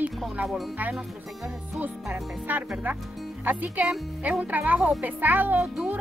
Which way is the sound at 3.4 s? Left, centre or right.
Right.